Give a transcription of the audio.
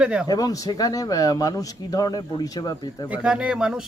এবং সেখানে মানুষ কি ধরনের পরিষেবা পেতে পারে? এখানে মানুষ।